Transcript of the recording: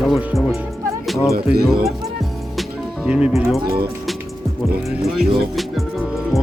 Yavaş yavaş. 6 yok. 21 yok. Yok. 33 yok.